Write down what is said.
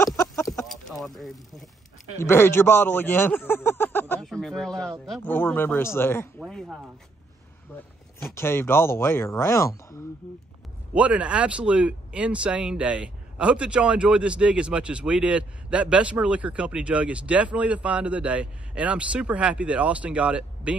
Oh, I buried You buried your bottle again. Just remember it's out there. We'll remember it's there. Way high. But it caved all the way around. What an absolute insane day. I hope that y'all enjoyed this dig as much as we did. That Bessemer Liquor Company jug is definitely the find of the day, and I'm super happy that Austin got it, being